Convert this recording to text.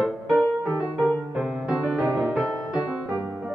(no speech)